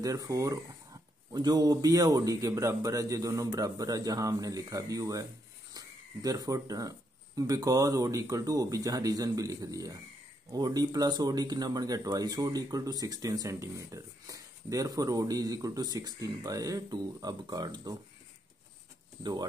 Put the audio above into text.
Therefore जो OB है OD के बराबर है, ये दोनों बराबर है, जहां हमने लिखा भी हुआ है। Therefore because OD equal to OB, जहां रीजन भी लिख दिया। OD plus OD कितना बन गया, twice OD equal to 16 centimetre. Therefore OD is equal to 16 by 2। अब काट दो, 2।